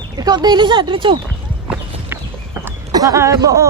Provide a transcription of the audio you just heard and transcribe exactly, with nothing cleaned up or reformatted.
Ikaw, dili siya, diretso. Ah, buo.